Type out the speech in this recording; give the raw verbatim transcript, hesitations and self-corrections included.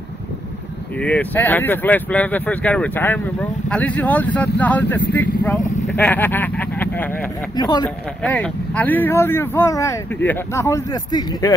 Yes, hey, Plant the Flesh, Plant the First got a retirement, bro. At least you hold it, not hold the stick, bro. You hold it, hey, at least you hold your phone, right? Yeah. Not hold the stick. Yeah.